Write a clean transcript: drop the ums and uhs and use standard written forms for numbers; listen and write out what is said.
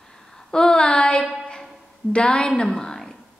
Like dynamite.